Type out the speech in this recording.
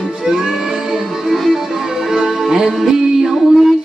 And the only